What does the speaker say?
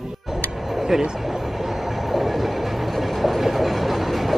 Here it is.